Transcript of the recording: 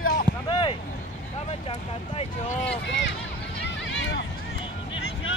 长辈，他们讲敢带球。